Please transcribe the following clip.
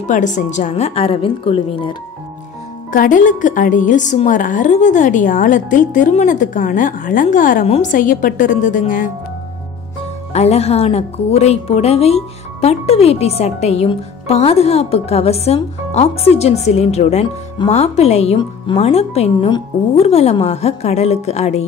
ஏற்பாடு செஞ்சாங்க அரவிந்த் குழுவினர். கடலுக்கு அடியில் சுமார் 60 அடி ஆழத்தில் திருமணத்துக்கான அலங்காரமும் செய்யப்பட்டிருந்ததுங்க. அழகான கூரை புடவை, பட்டு வேட்டி சட்டையும் பாதுகாப்பு கவசம், ஆக்சிஜன் சிலிண்டருடன் மாப்பிள்ளையும் மணப்பெண்ணும் ஊர்வலமாக கடலுக்கு அடியில்.